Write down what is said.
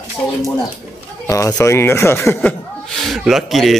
Sewing muna. Ah, sewing na. Luckily.